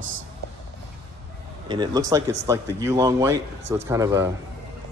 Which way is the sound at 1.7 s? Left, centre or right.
Centre.